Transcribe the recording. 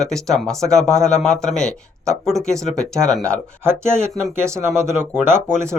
ప్రతిష్ట మసగా బారాల మాత్రమే తప్పుడు కేసులు పెట్టారన్నారు. హత్యాయత్నం కేసు నమోదులో కూడా పోలీసులు.